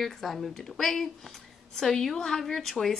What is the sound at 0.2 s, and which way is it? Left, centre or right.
Speech, centre.